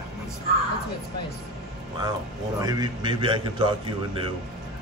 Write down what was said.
That's a good spice. Wow. Well, maybe I can talk you into.